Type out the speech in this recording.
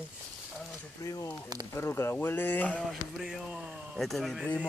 Su primo. El perro que la huele. Su primo. Este es mi primo.